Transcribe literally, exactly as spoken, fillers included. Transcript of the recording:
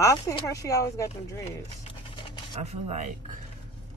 I've seen her. She always got them dreads. I feel like.